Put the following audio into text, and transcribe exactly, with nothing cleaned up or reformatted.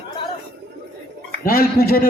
ನಾಲ್ಕು ಜನ.